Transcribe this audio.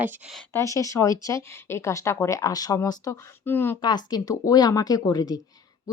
তাই সে স্বইচ্ছায় এই কাজটা করে। আর সমস্ত কাজ কিন্তু ওই আমাকে করে দেয়।